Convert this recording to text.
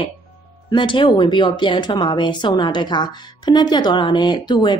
မတ်ထဲကိုဝင်ပြီးတော့ပြန်ထွက်မှာပဲစုံတာတခါဖနက်ပြတ်သွားတာနဲ့သူ့ဝယ်။